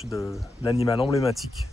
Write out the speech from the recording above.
De l'animal emblématique.